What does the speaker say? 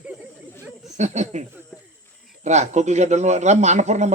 రా కొక్కులగడ్డలు రా, అన్నపూర్ణ.